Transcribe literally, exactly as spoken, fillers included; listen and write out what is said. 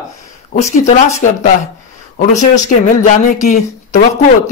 उसकी तलाश करता है और उसे उसके मिल जाने की तवक्को होती।